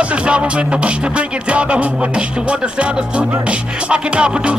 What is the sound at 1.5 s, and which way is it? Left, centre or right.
Music, right.